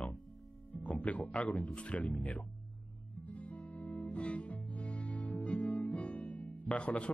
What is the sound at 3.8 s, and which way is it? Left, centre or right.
Music, left.